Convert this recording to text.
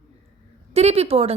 திருப்பி போடுங்க.